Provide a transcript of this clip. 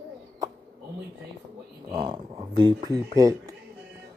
Only pay for what you need. VP pick.